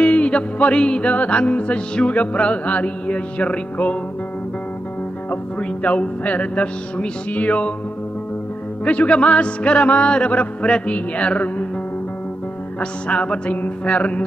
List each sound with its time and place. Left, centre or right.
0.0 s music: left
5.6 s music: left
8.8 s music: left
13.1 s music: left